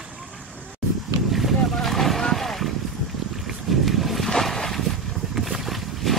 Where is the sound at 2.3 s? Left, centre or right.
Centre.